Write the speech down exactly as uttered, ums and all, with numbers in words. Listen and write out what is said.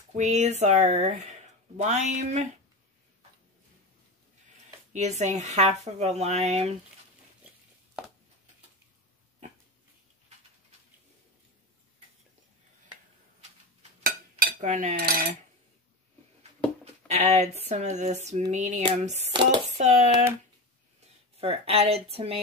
Squeeze our lime using half of a lime. Gonna add some of this medium salsa for added tomato.